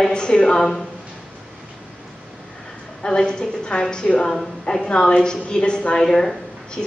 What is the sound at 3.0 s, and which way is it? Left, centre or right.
A woman's voice, left.